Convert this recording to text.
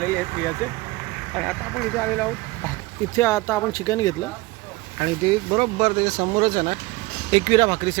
आहेत प्रियाचे. आणि आता आपण इथे आलेलो आहोत. इथे आता आपण चिकन घेतलं आणि ते बरोबर त्याच्या समोरच आहे ना एकविरा भाकरी.